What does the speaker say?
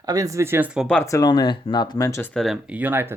A więc zwycięstwo Barcelony nad Manchesterem United.